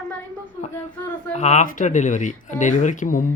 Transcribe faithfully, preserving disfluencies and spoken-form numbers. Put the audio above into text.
പറയുമ്പോ after delivery, ഡെലിവറിക്ക് മുമ്പ്.